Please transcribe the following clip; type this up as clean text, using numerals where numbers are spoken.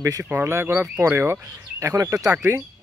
বেশি পড়ালেখা করার পরেও এখন একটা চাকরি।